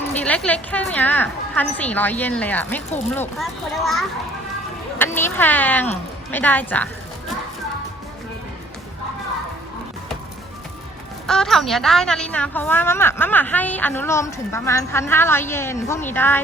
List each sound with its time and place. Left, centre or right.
0.2 s a woman's voice: centre
11.3 s a woman's voice: centre